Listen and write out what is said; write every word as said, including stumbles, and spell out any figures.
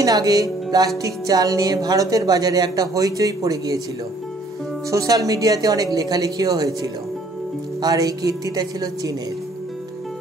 আগে প্লাস্টিক চাল নিয়ে ভারতের বাজারে একটা হইচই পড়ে গিয়েছিল, সোশ্যাল মিডিয়াতে অনেক লেখালেখিও হয়েছিল, আর এই কীর্তিটা ছিল চীনের।